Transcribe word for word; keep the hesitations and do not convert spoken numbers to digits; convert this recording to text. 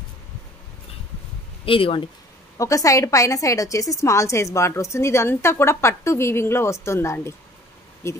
ఇదిగోండి, ఒక సైడ్ పైన సైడ్ వచ్చేసి small size border వస్తుంది. ఇదంతా కూడా పట్టు వీవింగ్లో వస్తుందండి. ఇది.